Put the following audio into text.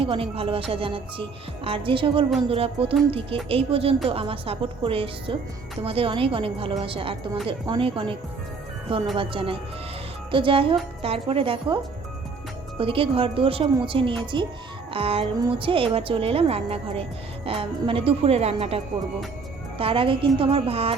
অনেক ভালোবাসা জানাচ্ছি। আর যে সকল বন্ধুরা প্রথম থেকে এই পর্যন্ত আমার সাপোর্ট করে এসছো, তোমাদের অনেক অনেক ভালোবাসা আর তোমাদের অনেক অনেক ধন্যবাদ জানাই। তো যাই হোক, তারপরে দেখো ওদিকে ঘর দুয়ার সব মুছে নিয়েছি, আর মুছে এবার চলে এলাম রান্নাঘরে, মানে দুপুরে রান্নাটা করব। তার আগে কিন্তু আমার ভাত।